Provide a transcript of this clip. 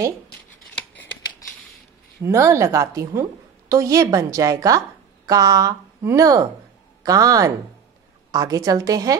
न लगाती हूँ तो ये बन जाएगा का न, कान। आगे चलते हैं।